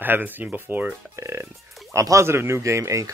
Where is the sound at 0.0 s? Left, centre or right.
Right.